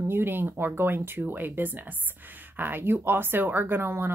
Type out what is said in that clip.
Commuting or going to a business. You also are going to want to